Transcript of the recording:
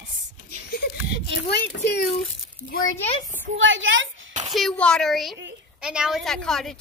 It went to gorgeous, gorgeous, to watery, and now it's at cottage.